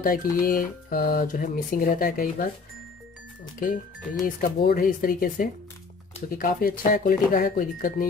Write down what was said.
होता है कि ये जो है मिसिंग रहता है कई बार। ओके, तो ये इसका बोर्ड है इस तरीके से, जो कि काफ़ी अच्छा है, क्वालिटी का है, कोई दिक्कत नहीं।